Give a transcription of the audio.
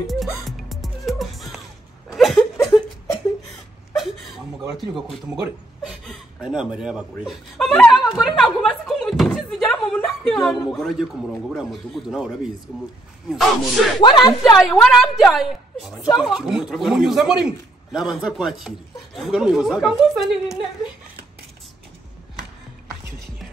Wa mugabo aratinyuka gukubita umugore. Aya ni amarira y'abagore reka. Amarira y'abagore ntabwo bazi ko nkubita iki zigera mu munani. Kugira ngo umugore ajye ku murongo buriya mudugudu nawe urabizi umunyuzamo rumwe. Warambyaye, warambyaye. Sawa. Umunyuzamo rimwe. Nabanza kwakire. Tuvuga n'umuyobozi ahagaze. Nkuzanira intebe.